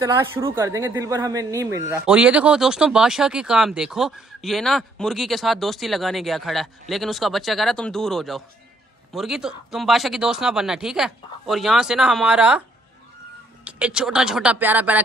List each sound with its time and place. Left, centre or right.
0.0 s speech: centre
13.7 s speech: centre